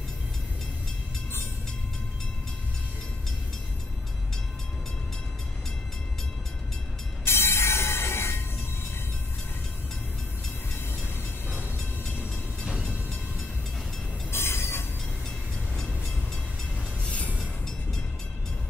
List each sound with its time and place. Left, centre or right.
7.2 s train: left
12.7 s vehicle: right
14.3 s train: left
16.7 s train: left